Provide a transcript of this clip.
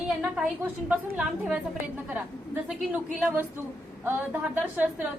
यांना काही गोष्टींपासून लांब ठेवायचा प्रयत्न करा, जसं की नुकीला वस्तू, धारदार शस्त्र.